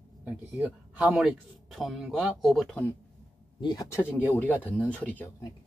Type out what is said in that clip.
그러니까 이거 harmonic tone과 overtone이 합쳐진 게 우리가 듣는 소리죠.